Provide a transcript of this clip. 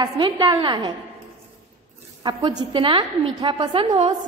में डालना है। आपको जितना मीठा पसंद हो।